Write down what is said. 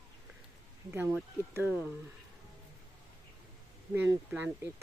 Gamot ito. Main plant ito.